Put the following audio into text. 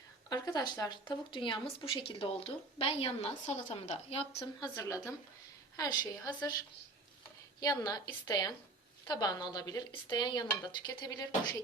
Arkadaşlar, tavuk dünyamız bu şekilde oldu. Ben yanına salatamı da yaptım, hazırladım. Her şey hazır. Yanına isteyen tabağını alabilir, isteyen yanında tüketebilir. Bu şekilde.